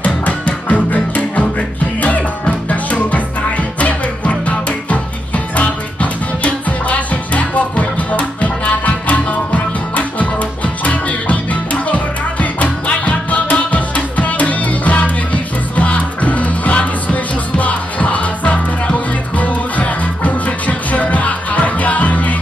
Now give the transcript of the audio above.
Мудаки, мудаки, да что вы знаете, вы вот вы духи хитравы, иждивенцы ваших же покойников, вы тараканов, муравьев, вашу дружбу, черви, гниды, колорады, а я глава вашей страны, я не вижу зла, я не слышу зла, а завтра будет хуже, хуже, чем вчера, а я не.